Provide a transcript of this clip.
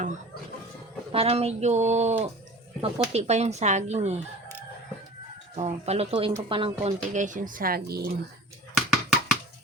Parang medyo maputi pa yung saging eh. Oh, palutuin ko pa ng konti guys yung saging.